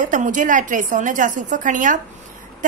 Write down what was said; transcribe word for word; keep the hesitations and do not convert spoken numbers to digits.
ته منهنجي لاءِ ٽي سون جا صوف کڻي آ.